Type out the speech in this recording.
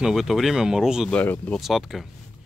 В это время морозы давят, двадцатка.